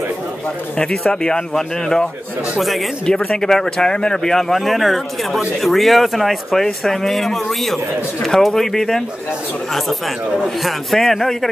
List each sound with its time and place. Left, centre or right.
0.7 s speech: centre
3.1 s speech: centre
10.3 s speech: centre